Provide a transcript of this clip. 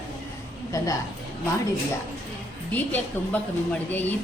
ಕಂದ, ಮಾಡಿದ್ಯಾ? DP ಯಾಕೆ ತುಂಬ ಕಮ್ಮಿ ಮಾಡಿದ್ಯಾ ಈ?